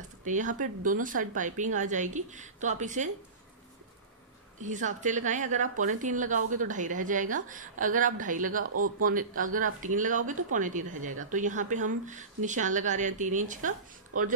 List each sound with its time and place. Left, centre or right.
0.2 s a woman's voice: right
4.6 s a woman's voice: right